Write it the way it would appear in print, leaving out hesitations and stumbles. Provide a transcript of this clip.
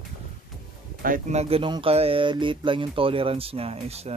Kahit na ganun kaliit lang yung tolerance niya is